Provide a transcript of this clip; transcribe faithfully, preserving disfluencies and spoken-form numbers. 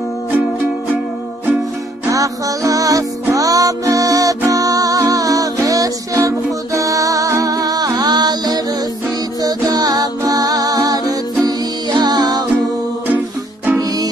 ახლა სხვა მებაღე შემხვდა, ალერსით და მარწიაო.